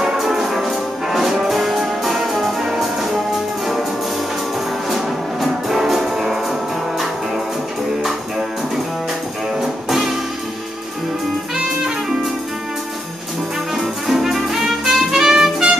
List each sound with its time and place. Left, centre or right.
0.0 s music: centre
4.9 s music: centre
9.6 s music: centre
13.7 s music: centre